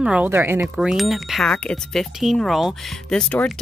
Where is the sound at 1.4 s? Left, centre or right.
Centre.